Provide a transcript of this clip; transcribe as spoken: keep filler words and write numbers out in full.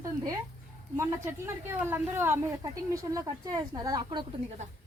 ఉంది. మొన్న చెట్లు నరికే వాళ్ళందరూ ఆమె కటింగ్ మిషన్ లో కట్ చేసేసినారు. అది అక్కడ ఒకటి ఉంది కదా.